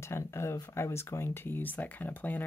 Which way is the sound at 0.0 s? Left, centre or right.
Left.